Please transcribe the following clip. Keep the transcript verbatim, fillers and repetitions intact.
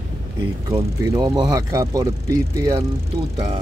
Y continuamos acá por Pitiantuta.